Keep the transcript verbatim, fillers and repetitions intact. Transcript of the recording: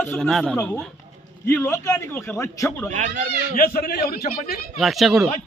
యేసుక్రీస్తు ప్రభు ఈ లోకానికి ఒక రక్షకుడు. యేసు అనగా ఎవరు చెప్పండి? రక్షకుడు.